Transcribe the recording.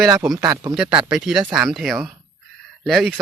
เวลาผมตัดผมจะตัดไปทีละ3แถว แล้วอีก